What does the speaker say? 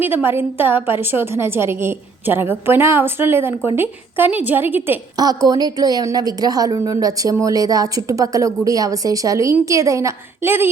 మీద మరింత పరిశోధన జరగకపోయినా అవసరం లేదనుకోండి, కానీ జరిగితే ఆ కోనేటిలో ఏమన్నా విగ్రహాలు ఉండుండొచ్చేమో, లేదా ఆ చుట్టుపక్కల గుడి అవశేషాలు ఇంకేదైనా, లేదా.